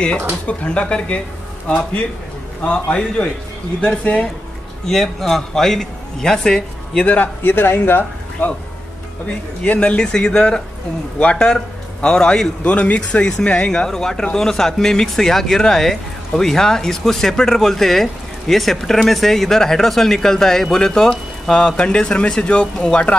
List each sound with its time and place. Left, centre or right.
0.5 s a man's voice: centre
2.6 s a man's voice: centre
4.8 s a man's voice: centre
7.1 s a man's voice: left
9.6 s a man's voice: centre